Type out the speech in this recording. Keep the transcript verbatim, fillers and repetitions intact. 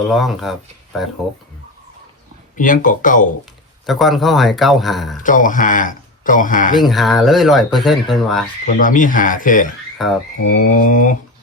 ร่องครับแปดหก อิหยังก่อเก้า แต่ก่อนเขาให้เก้าหา เก้าห้าเก้าห้า วิ่งหาเลยร้อยเปอร์เซ็นต์เพิ่นว่า เพิ่นว่ามีหาแท้ ครับ โอ้